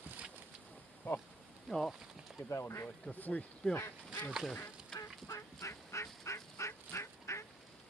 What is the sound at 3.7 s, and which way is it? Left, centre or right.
Speech, left.